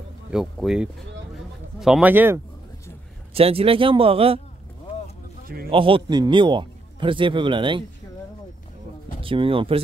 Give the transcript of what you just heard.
Yo'q, qo'yib. Som aka. Qancha yil ekan bu og'a? Охотный Niva. Pritsep'i bilan, ang. 2010.